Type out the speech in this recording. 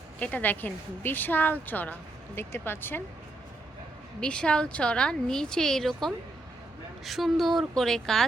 এটা দেখেন বিশাল চড়া, দেখতে পাচ্ছেন বিশাল চড়া, নিচে এরকম সুন্দর করে কাজ।